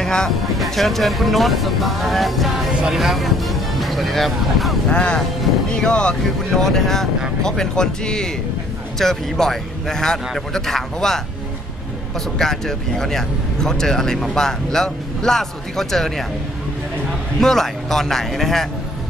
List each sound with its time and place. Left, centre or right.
0.0 s speech: centre
0.6 s speech: centre
4.8 s speech: left
6.6 s speech: centre
12.4 s speech: centre
17.4 s speech: centre